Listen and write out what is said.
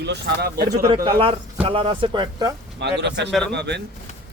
এর ভিতরে colour colour আছে কয়েকটা। মাগুরা ফ্যাশনে পাবেন।